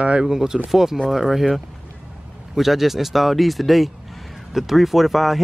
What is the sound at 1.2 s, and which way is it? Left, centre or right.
Speech, centre.